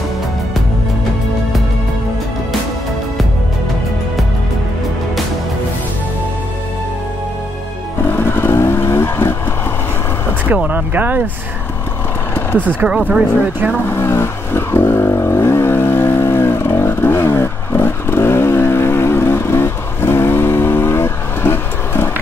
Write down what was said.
What's going on, guys? This is Carl with the Racerhead Channel.